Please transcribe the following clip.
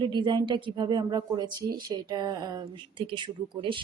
ডিজাইনটা কিভাবে আমরা করেছি সেটা থেকে শুরু করে।